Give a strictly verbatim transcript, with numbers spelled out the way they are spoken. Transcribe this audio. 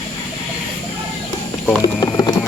Kung.